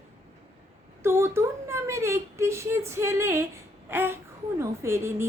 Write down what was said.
তোতন নামের একটি সে ছেলে এখনো ফেরেনি।